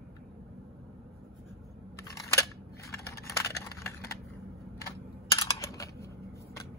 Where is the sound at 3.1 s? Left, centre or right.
Centre.